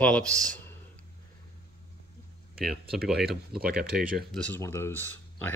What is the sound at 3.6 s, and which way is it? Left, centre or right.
Speech, right.